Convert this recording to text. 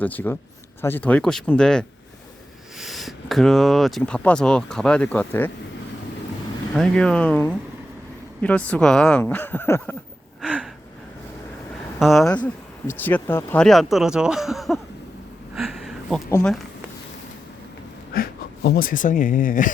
지금 사실 더 있고 싶은데 지금 바빠서 가봐야 될 것 같아. 아이고, 이럴 수가. 아, 미치겠다. 발이 안 떨어져. 엄마야. 어머 세상에.